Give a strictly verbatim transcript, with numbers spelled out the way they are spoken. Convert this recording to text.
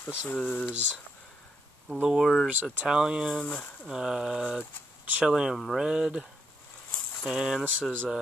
This is Lore's Italian uh, Chellium Red, and this is uh,